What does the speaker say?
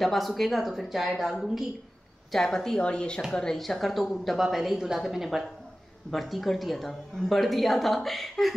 डब्बा सूखेगा तो फिर चाय डाल दूंगी, चाय पत्ती और ये शक्कर रही। शक्कर तो डब्बा पहले ही धुला के मैंने भर्ती कर दिया था, भर दिया था।